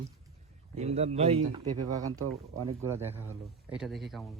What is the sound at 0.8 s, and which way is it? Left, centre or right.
A man's voice, centre.